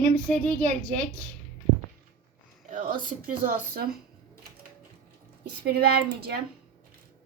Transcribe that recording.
Yeni bir seri gelecek. O sürpriz olsun. İsmini vermeyeceğim.